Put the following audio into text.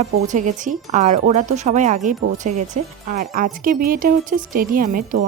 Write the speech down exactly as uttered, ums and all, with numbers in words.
পৌঁছে গেছি, আর ওরা তো সবাই আগেই পৌঁছে গেছে। আর আজকে বিয়েটা হচ্ছে স্টেডিয়ামে, তো।